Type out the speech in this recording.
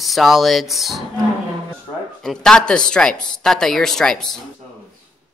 Solids. And Tata's stripes. Tata, your stripes.